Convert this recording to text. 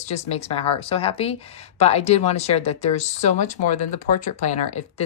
Just makes my heart so happy. But I did want to share that there's so much more than the portrait planner. If this